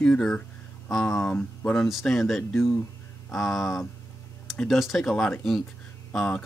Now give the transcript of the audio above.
Computer, but understand that it does take a lot of ink.